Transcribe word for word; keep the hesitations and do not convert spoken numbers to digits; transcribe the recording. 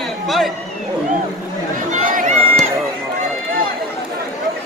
Fight.